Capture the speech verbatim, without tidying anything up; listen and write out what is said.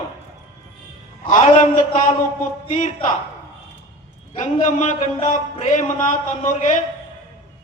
ಆಳಂದ ತಾಲೂಕು ತೀರ್ಥ ಗಂಗಮ್ಮ ಗಂಡ ಪ್ರೇಮನಾಥ್ ಅನ್ನೋರ್ಗೆ.